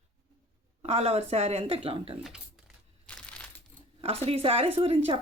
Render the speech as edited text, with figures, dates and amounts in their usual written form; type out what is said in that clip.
All over sari అంతా ఇట్లా ఉంటుంది. అసలు ఈ శారీస్ గురించి.